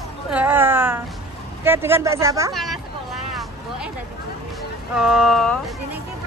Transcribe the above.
Heeh. Oke, dengan Mbak siapa? Kepala sekolah. Boleh dadi guru. Oh. Jadi ini.